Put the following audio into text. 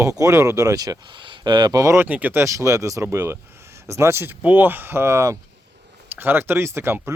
Кольору, до речі. Поворотники теж леди зробили. Значить, по характеристикам.